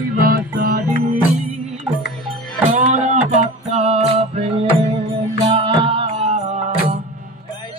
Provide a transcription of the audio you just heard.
Srivasadi Gaura Bhakta Vrinda.